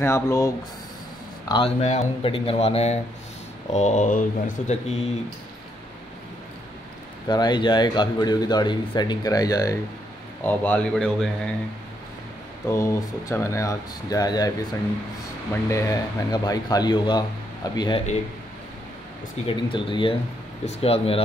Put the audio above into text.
आप लोग, आज मैं आऊँ कटिंग करवाने और मैंने सोचा कि कराई जाए, काफ़ी बड़ी होगी दाढ़ी, सेटिंग कराई जाए और बाल भी बड़े हो गए हैं, तो सोचा मैंने आज जाया जाए। फिर मंडे है, मैंने कहा भाई खाली होगा, अभी है एक, उसकी कटिंग चल रही है, उसके बाद मेरा।